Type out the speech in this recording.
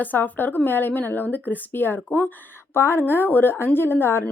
சாஃப்டாக இருக்கும், மேலேயுமே நல்லா வந்து கிறிஸ்பியாக இருக்கும். பாருங்கள், ஒரு 5லேருந்து 6.